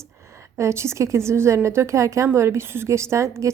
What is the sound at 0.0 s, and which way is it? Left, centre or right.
A woman's voice, right.